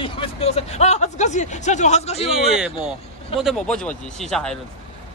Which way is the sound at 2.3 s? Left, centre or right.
Centre.